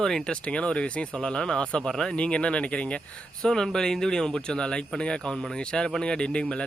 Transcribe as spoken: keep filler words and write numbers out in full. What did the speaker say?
ஒரு இன்ட்ரெஸ்டிங்கான ஒரு விஷயம் சொல்லலாம்னு ஆசைப்பட்றேன். நீங்கள் என்ன நினைக்கிறீங்க? ஸோ நண்பர்களே, இந்த வீடியோ பிடிச்சிருந்தா லைக் பண்ணுங்கள், கமெண்ட் பண்ணுங்கள், ஷேர் பண்ணுங்கள். டெண்டிங் மேலே.